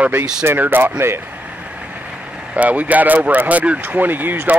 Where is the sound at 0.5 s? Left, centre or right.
Right.